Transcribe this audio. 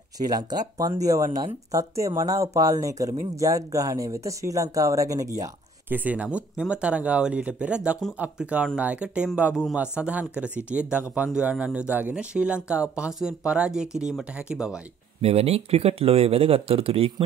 ශ්‍රී ලංකා පන්දු යවන්නන් තත්ත්වය මනාව පාලනය කරමින් ජයග්‍රහණය වෙත ශ්‍රී ලංකාව රැගෙන ගියා. කෙසේ නමුත් මෙම තරඟාවලියට පෙර දකුණු අප්‍රිකානු නායක ටෙම්බා බවුමා සඳහන් කර සිටියේ දඟ පන්දු යවන්නන් යොදාගෙන ශ්‍රී ලංකාව පහසුවෙන් පරාජය කිරීමට හැකි බවයි. මෙවැනි ක්‍රිකට් ලොවේ වැදගත් තොරතුරු ඉක්මනින්.